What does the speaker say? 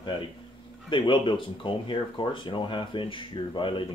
Patty. They will build some comb here, of course. You know, half inch, you're violating.